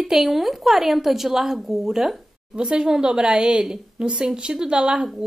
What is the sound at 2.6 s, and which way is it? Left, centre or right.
A woman's voice, right.